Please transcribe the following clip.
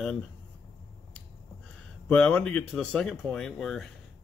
But I wanted to get to the second point where